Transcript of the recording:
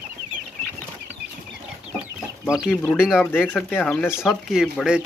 बाकी ब्रूडिंग आप देख सकते हैं, हमने सब के बड़े।